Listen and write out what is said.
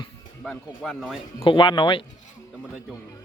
บ้านโคกว่านน้อย โคกว่านน้อย ตำบลตะจง